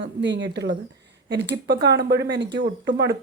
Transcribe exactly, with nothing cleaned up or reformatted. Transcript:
നീങ്ങിയിട്ടുള്ളത്. എനിക്കിപ്പോൾ കാണുമ്പോഴും എനിക്ക് ഒട്ടും മടുപ്പ്.